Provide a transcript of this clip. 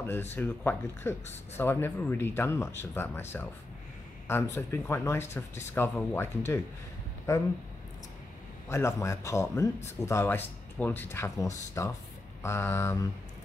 Who are quite good cooks, so I've never really done much of that myself. So it's been quite nice to discover what I can do. I love my apartment, although I wanted to have more stuff.